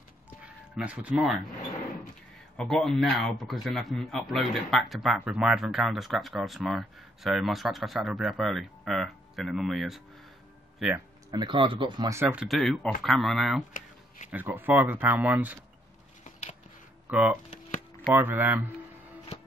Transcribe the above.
And that's for tomorrow. I've got them now because then I can upload it back to back with my advent calendar scratch cards tomorrow. So my scratch card Saturday will be up early than it normally is. So yeah. And the cards I've got for myself to do off camera now. I've got 5 of the pound ones. Got 5 of them.